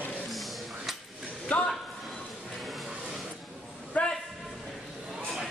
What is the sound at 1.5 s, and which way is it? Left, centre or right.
Speech, left.